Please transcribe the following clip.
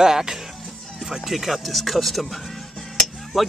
Back, if I take out this custom